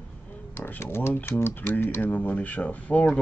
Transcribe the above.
All right, so 1, 2, 3 in the money shot 4.